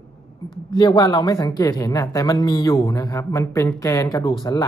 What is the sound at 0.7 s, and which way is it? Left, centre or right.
Speech, centre.